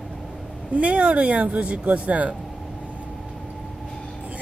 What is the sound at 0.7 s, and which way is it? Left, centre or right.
Speech, right.